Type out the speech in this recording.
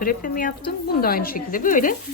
Krepimi yaptım. Bunu da aynı şekilde böyle.